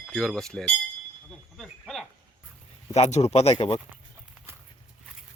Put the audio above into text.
Pure बसले आहेत. इथं आज झुडपात आहे का बघ.